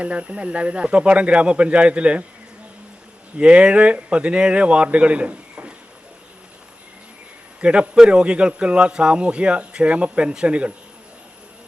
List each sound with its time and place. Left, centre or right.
0.0 s speech: right
3.3 s speech: right
7.6 s speech: centre